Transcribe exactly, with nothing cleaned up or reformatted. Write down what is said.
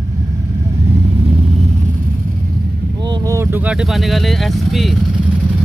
ओहो, Ducati Panigale S P.